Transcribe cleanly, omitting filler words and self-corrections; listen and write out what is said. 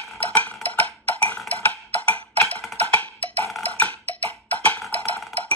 (no speech)